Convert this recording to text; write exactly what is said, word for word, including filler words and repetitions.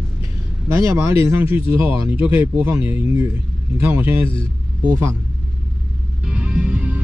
蓝牙把它连上去之后啊，你就可以播放你的音乐。你看我现在是播放。